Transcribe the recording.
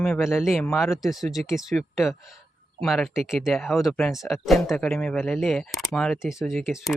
ಕಡಿಮೆ ಬೆಲೆಯಲ್ಲಿ Maruti Suzuki Swift ಮಾರಾಟಕ್ಕಿದೆ. ಹೌದು ಫ್ರೆಂಡ್ಸ್, ಅತ್ಯಂತ ಕಡಿಮೆ ಬೆಲೆಯಲ್ಲಿ ಮಾರುತಿ ಸುಜುಕಿ ಸ್ವಿಫ್ಟ್.